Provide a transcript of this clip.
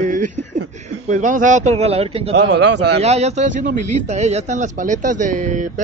Pues vamos a otro rol, a ver qué encontramos. Vamos a darle. Ya estoy haciendo mi lista, ya están las paletas de